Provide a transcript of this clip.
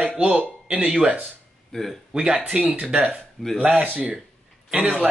Well, in the U.S., Yeah. we got teamed to death last year. And it's like,